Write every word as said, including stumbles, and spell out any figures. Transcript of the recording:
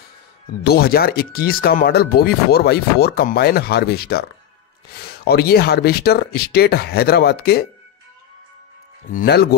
दो हज़ार इक्कीस का मॉडल, वो भी four by four combine harvester. और ये हार्वेस्टर स्टेट हैदराबाद के नल।